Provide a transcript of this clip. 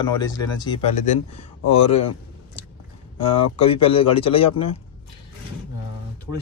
Knowledge लेना चाहिए पहले दिन। और कभी पहले गाड़ी चलाई आपने? थोड़ी।